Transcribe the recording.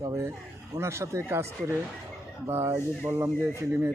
তবে ওনার সাথে কাজ করে বা এই যে বললাম যে ফিল্মে।